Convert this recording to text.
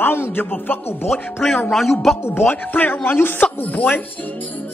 I don't give a fuck, oh boy. Play around, you buckle boy. Play around, you suckle boy.